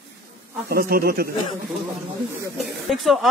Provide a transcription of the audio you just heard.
100।